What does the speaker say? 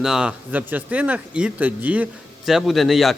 На запчастинах, і тоді це буде неякісно.